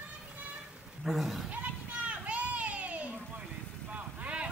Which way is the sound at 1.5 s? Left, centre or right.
Right.